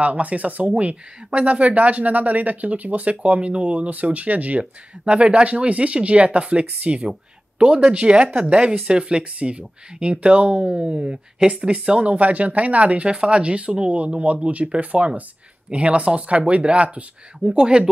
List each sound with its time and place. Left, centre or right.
0.0 s speech: right
7.1 s a sound: right
7.8 s speech: right
12.1 s speech: right
17.5 s speech: centre